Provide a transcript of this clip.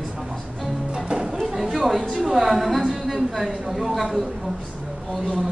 今日は一部は70年代の洋楽ポップス王道の。